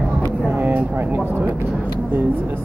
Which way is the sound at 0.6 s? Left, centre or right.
Right.